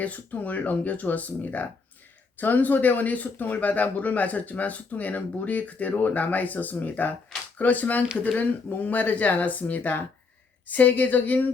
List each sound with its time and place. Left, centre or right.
0.0 s speech: centre